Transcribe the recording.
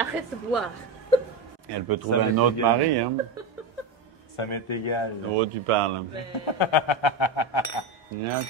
Arrête de boire. Elle peut trouver un autre mari, hein. Ça m'est égal. Oh, tu parles. Mais...